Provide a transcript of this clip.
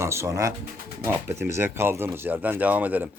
Sonra muhabbetimize kaldığımız yerden devam edelim.